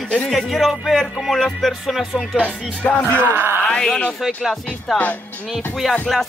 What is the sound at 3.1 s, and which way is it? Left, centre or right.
Speech, right.